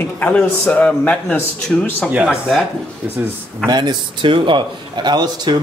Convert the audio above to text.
Alice Madness 2, something like that. This is Madness 2, Alice 2.